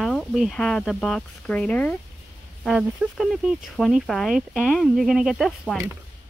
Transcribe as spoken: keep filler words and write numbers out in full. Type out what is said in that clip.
We have the box grater. Uh, this is gonna be twenty-five dollars, and you're gonna get this one.